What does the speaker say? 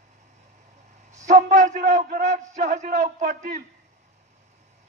Sambhajirao Garad, Shahajirao Patil.